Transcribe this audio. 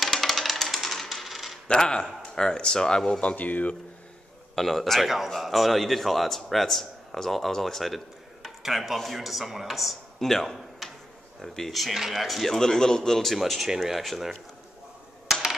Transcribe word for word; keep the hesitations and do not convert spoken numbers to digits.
Ah! All right, so I will bump you. Oh no, that's right. I called odds. Oh no, you did call odds. Rats. I was all I was all excited. Can I bump you into someone else? No. That would be chain reaction. Yeah, little, little, little too much chain reaction there.